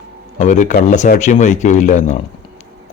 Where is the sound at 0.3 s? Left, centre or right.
Left.